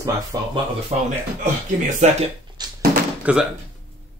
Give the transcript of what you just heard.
My phone, my other phone at? Ugh, give me a second. Because I.